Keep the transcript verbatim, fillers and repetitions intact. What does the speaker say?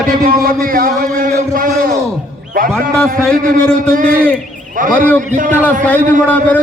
మొదటి బహుమతి యాభై వేల రూపాయలు. బండ సైజు పెరుగుతుంది మరియు గిత్తల సైజు కూడా పెరుగుతుంది.